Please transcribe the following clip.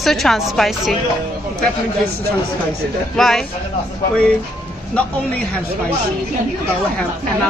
Sichuan spicy. Definitely Sichuan spicy. Why? We not only have spicy, but we have another.